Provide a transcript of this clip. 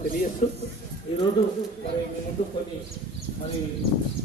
తెలియజేస్తూ ఈరోజు మరి మీ ముందు కొన్ని మరి.